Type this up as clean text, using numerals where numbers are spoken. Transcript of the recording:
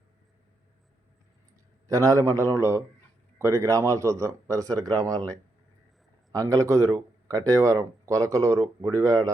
తెనాలి మండలంలో కొన్ని గ్రామాలు చూద్దాం, పరిసర గ్రామాలని. అంగలకుదురు, కటేవరం, కొలకలూరు, గుడివాడ,